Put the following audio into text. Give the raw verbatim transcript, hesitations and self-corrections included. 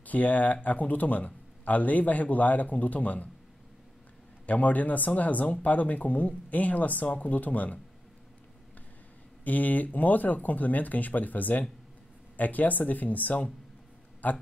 Que é a conduta humana. A lei vai regular a conduta humana. É uma ordenação da razão para o bem comum em relação à conduta humana. E um outro complemento que a gente pode fazer é que essa definição